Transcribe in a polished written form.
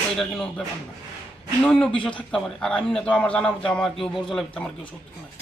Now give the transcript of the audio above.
এটার কোনো ব্যাপার না, কিন্তু অন্য বিষয় থাকতে পারে। আর আমি না তো আমার জানা মতে আমার কেউ বড়জলা আমার কেউ শত্রু নাই।